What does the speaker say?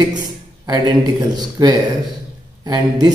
6 identical squares, and this